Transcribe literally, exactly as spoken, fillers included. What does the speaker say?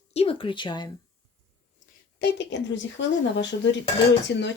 І виключаємо. Та й таке, друзі, хвилина вашого дорогоцінного.